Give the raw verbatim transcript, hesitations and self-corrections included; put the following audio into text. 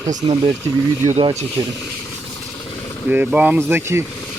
Arkasından belki bir video daha çekerim. Ee, bağımızdaki